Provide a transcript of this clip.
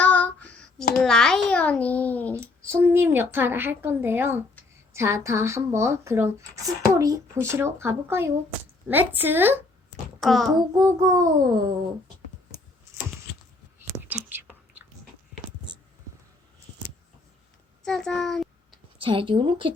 라이언이 손님 역할을 할 건데요. 자, 다 한번 그럼 스토리 보시러 가볼까요? Let's go go go! 잠시 멈춰. 짜잔. 자, 요렇게.